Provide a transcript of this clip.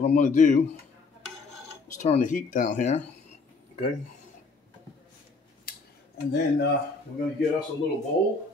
What I'm going to do is turn the heat down here, okay? And then we're going to get us a little bowl.